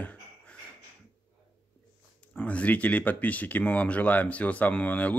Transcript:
Зрители и подписчики, мы вам желаем всего самого наилучшего.